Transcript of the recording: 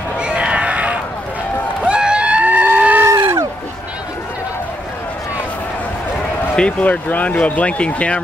People are drawn to a blinking camera.